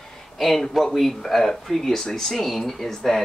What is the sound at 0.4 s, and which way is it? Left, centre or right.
Speech, centre.